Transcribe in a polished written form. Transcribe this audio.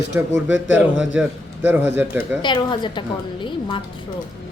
এটা পড়বে 13,000 টাকা। 13,000 টাকা অনলি মাত্র।